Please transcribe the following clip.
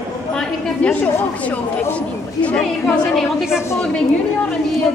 Maar ik heb niet zo ook zo. Nee, ik was nee, want ik heb vorige week junior en die.